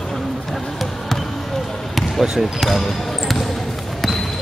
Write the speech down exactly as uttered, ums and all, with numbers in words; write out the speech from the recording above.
Number seven. Play safe travel.